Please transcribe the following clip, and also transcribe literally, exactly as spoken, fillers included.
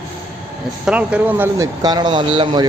എത്ര ആൾക്കാർ വന്നാലും നിൽക്കാനുള്ള നല്ല മതി.